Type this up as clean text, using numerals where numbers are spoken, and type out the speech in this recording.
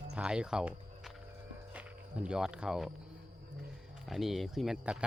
ผายข้าว เพิ่นหยอดข้าว อันนี้คือแม่นตะก